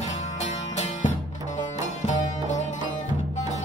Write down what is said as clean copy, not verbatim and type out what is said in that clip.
(no speech)